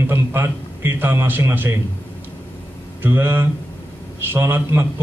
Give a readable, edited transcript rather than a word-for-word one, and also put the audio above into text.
Tempat kita masing-masing. 2. Sholat.